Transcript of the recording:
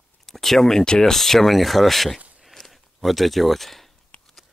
Чем интересно, чем они хороши? Вот эти вот.